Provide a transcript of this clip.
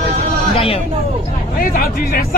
唔緊要。你就住隻。